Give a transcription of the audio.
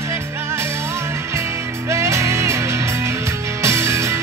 Sick eye on me, babe.